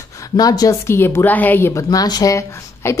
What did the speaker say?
Not just कि ये बुरा है, ये बदमाश है। आई।